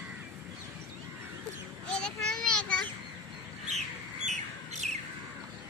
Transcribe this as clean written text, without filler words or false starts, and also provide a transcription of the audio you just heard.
ये देखा।